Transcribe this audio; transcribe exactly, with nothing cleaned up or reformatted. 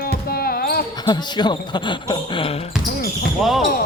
시간 없다. 와우.